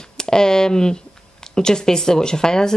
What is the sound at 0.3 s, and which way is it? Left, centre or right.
A woman's voice, centre.